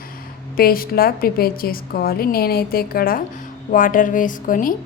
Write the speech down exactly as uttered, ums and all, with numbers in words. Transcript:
పేస్ట్లా ప్రిపేర్ చేసుకోవాలి. నేనైతే ఇక్కడ వాటర్ వేసుకొని.